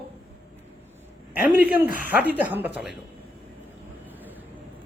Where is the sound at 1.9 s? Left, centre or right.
Right.